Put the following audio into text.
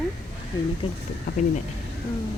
അതിനൊക്കെ എടുത്തു. അപ്പം ഇതിനെ.